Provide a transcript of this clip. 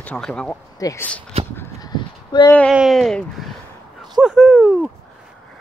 Talk about this. Whoa! Woohoo!